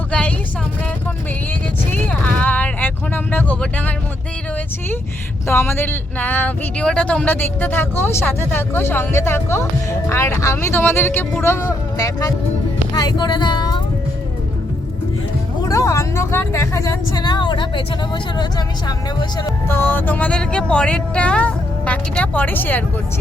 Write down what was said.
Guys, আমরা এখন বেরিয়ে গেছি আর এখন আমরা গোবরডাঙ্গার মধ্যেই রয়েছি। তো আমাদের ভিডিওটা তোমরা দেখতে থাকো, সাথে থাকো, সঙ্গে থাকো। আর আমি তোমাদেরকে পুরো দেখা হাই করে দাও। পুরো অন্ধকার, দেখা যাচ্ছে না। ওরা পেছনে বসে রয়েছে, আমি সামনে বসে। তো তোমাদেরকে পরেরটা বাকিটা পরে শেয়ার করছি।